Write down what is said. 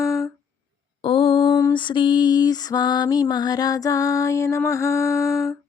ॐ श्री स्वामी महाराजाय नमः.